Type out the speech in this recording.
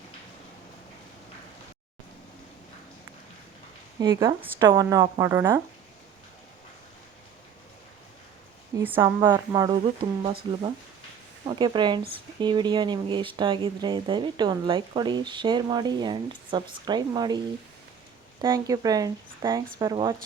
ಈಗ ಸ್ಟವನ್ನು ಆಫ್ ಮಾಡೋಣ. ಈ ಸಾಂಬಾರು ಮಾಡೋದು ತುಂಬ ಸುಲಭ. ಓಕೆ ಫ್ರೆಂಡ್ಸ್, ಈ ವಿಡಿಯೋ ನಿಮಗೆ ಇಷ್ಟ ಆಗಿದ್ದರೆ ದಯವಿಟ್ಟು ಒಂದು ಲೈಕ್ ಕೊಡಿ, ಶೇರ್ ಮಾಡಿ ಆ್ಯಂಡ್ ಸಬ್ಸ್ಕ್ರೈಬ್ ಮಾಡಿ. Thank you friends, thanks for watching.